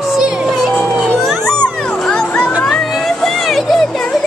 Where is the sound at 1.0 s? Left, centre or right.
Centre.